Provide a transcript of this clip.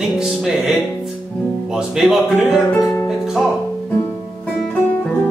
Nix mehr het, was mehr genug het gehabt.